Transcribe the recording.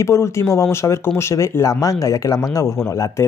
Y por último vamos a ver cómo se ve la manga, ya que la manga, pues bueno, la tela